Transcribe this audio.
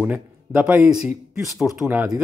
Da paesi più sfortunati.